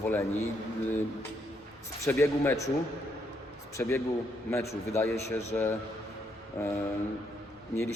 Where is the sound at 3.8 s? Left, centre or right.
Centre.